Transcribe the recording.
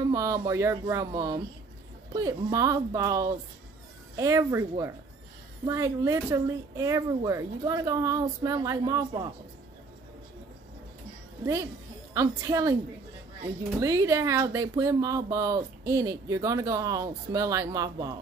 Mom or your grandmom put mothballs everywhere. Like literally everywhere. You're gonna go home smelling like mothballs. I'm telling you, when you leave that house, they put mothballs in it. You're gonna go home smell like mothballs.